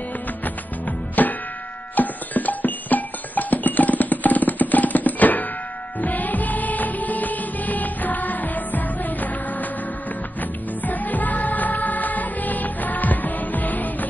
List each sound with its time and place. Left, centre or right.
1.2 s music: left
10.8 s music: left